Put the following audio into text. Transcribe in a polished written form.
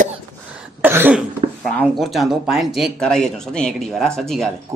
पण आउं कुरचां तो पाइन चेक कराई अचूं सची हिकड़ी बार, सची गाल।